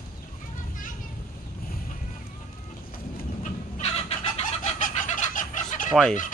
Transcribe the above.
ស្ថុយ។